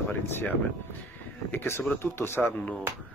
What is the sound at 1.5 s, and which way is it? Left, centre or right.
Speech, left.